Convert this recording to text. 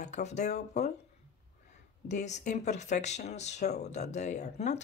Back of the opal. These imperfections show that they are not